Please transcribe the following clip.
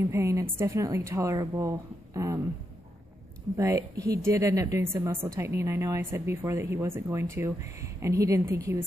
Pain. It's definitely tolerable. But he did end up doing some muscle tightening. I know I said before that he wasn't going to, and he didn't think he was